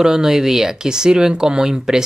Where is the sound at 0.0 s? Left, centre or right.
Centre.